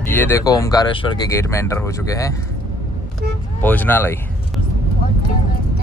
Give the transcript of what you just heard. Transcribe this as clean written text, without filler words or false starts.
ये देखो ओमकारेश्वर के गेट में एंटर हो चुके हैं। भोजनालय।